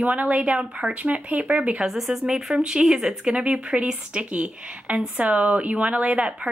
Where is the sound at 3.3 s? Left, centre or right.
Right.